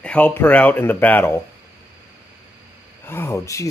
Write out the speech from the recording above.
Help her out in the battle. Oh, geez.